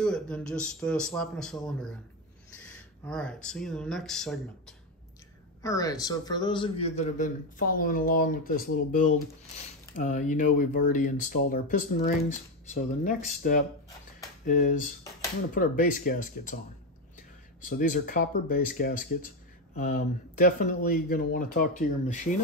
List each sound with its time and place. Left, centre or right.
0.0 s a man's voice: centre; by 16.5 s left
17.6 s speech: left